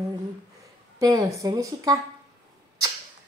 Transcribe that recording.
פרס נשיקה.